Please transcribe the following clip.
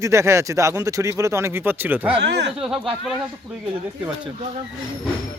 দেখা যাচ্ছে তো আগুন তো ছড়িয়ে পড়লে তো অনেক বিপদ ছিল তো। হ্যাঁ, বিপদ ছিল, সব গাছপালা সব তো পুড়ে গিয়েছে, দেখতে পাচ্ছেন।